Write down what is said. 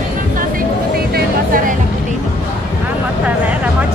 Sausage potato and mozzarella potato. Ah, mozzarella.